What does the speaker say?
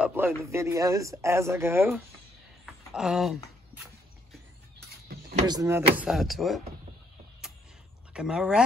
Upload the videos as I go. Here's another side to it. Look at my